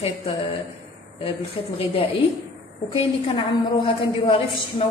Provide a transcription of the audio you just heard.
بالخيط الغذائي، وكاين اللي كنعمروها كنديروها غير في الشحمه.